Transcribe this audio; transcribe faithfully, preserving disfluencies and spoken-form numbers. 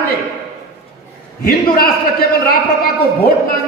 हिन्दू राष्ट्र केवल राप्रपाको भोट।